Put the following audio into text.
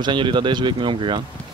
Hoe zijn jullie daar deze week mee omgegaan?